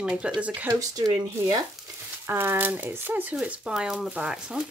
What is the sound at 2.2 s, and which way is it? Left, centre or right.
Speech, right.